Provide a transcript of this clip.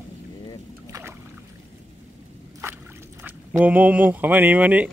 หมู่ หมู่ หมู่ เข้ามานี่ มานี่